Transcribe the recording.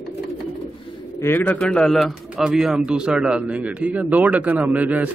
एक ढक्कन डाला, अब ये हम दूसरा डाल देंगे, ठीक है। दो ढक्कन हमने जो है।